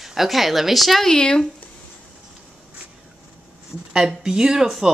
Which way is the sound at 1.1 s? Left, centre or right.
Centre.